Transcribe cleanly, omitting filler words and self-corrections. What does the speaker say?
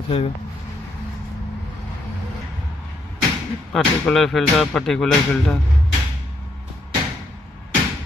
Particular filter, particular filter.